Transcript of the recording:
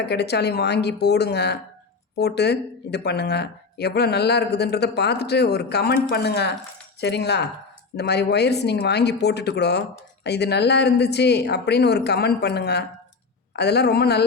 கிடைச்சாலையும் வாங்கி போடுங்க. போட்டு இது பண்ணுங்கள். எவ்வளோ நல்லா இருக்குதுன்றதை பார்த்துட்டு ஒரு கமெண்ட் பண்ணுங்கள், சரிங்களா? இந்த மாதிரி ஒயர்ஸ் நீங்கள் வாங்கி போட்டுட்டு கூட இது நல்லா இருந்துச்சு அப்படின்னு ஒரு கமெண்ட் பண்ணுங்கள். அதெல்லாம் ரொம்ப நல்லா.